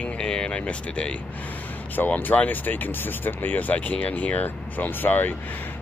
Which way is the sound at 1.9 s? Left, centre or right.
Left.